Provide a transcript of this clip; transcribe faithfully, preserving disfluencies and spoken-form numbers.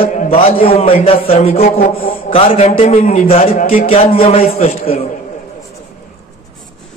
बाल एवं महिला श्रमिकों को कार्य घंटे में निर्धारित के क्या नियम है, स्पष्ट करो।